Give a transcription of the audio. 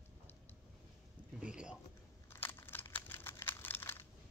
There we go.